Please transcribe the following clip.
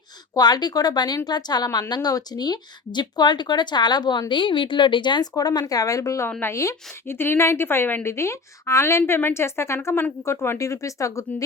Quality కూడా బనియన్ cloth చాలా మందంగా వచ్చినాయి. జిప్ క్వాలిటీ కూడా చాలా బాగుంది. వీటిలో డిజైన్స్ కూడా మనకి అవైలబుల్లో ఉన్నాయి. ఇది 395 అండి. ఇది ఆన్లైన్ పేమెంట్ చేస్తే కనుక మనకి ఇంకో 20 రూపీస్ తగ్గుతుంది.